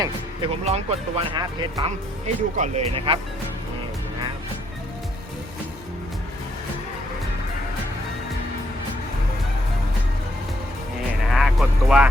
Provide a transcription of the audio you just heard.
เดี๋ยวผมลองกดตัวนะฮะ test ปั๊มให้ดูก่อนเลยนะครับนี่นะฮะ นี่นะฮะกดตัว